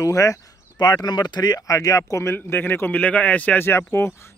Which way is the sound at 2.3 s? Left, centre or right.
Left.